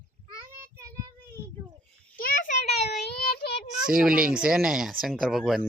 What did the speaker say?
ક્યાં ચડાવ્યું? અહીંયા ઠેઠ. શિવલિંગ છે ને અહીંયા શંકર ભગવાન.